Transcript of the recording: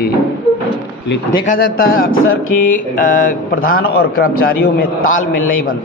देखा जाता है अक्सर कि प्रधान और कर्मचारियों में तालमेल नहीं बनता।